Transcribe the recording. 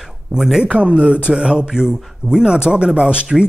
When they come to help you, we're not talking about street.